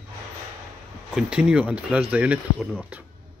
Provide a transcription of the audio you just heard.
Continue and flash the unit or not.